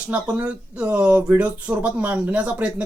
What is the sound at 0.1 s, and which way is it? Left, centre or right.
Speech, centre.